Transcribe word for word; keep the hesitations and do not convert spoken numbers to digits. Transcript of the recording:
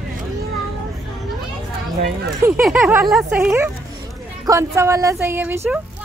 नहीं, ये वाला सही है। कौन सा वाला सही है विशु?